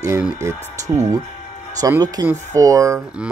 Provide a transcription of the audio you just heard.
in it too. So I'm looking for